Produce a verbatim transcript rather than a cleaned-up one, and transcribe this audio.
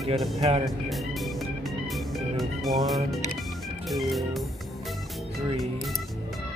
Get a pattern here. You move one, two, three.